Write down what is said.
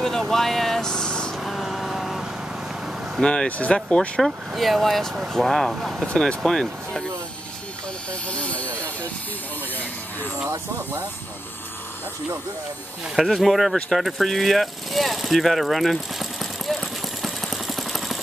With a YS. Nice. Is that four-stroke? Yeah, YS four-stroke. Wow, that's a nice plane. I saw it last time. Actually, no, this. Has this motor ever started for you yet? Yeah. You've had it running? Yep.